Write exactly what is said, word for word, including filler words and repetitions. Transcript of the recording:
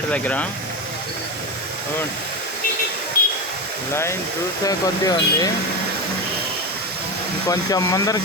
దగ్గర లైన్ చూసే కొద్దీ ఉంది. ఇంకొంచెం ముందర.